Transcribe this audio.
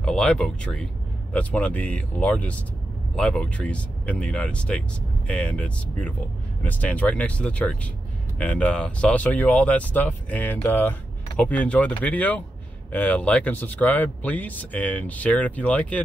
A live oak tree. That's one of the largest live oak trees in the United States, and it's beautiful, and it stands right next to the church. And so I'll show you all that stuff, and hope you enjoyed the video. Like and subscribe, please, and share it if you like it.